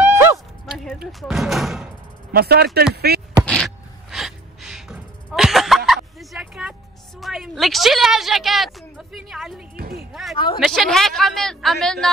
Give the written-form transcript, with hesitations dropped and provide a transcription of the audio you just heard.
My hands are so cold. مسارة الفيل. الجاكيت شوي. لك شيلي هالجاكيت. ما فيني اعلي ايدي. مشان هيك عملنا.